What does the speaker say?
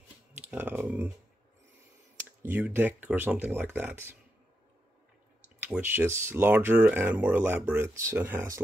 U-deck or something like that, which is larger and more elaborate and has